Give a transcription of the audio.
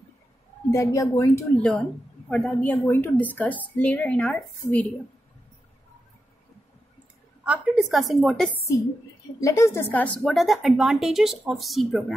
that we are going to learn or that we are going to discuss later in our video. After discussing what is C, let us discuss what are the advantages of C programming.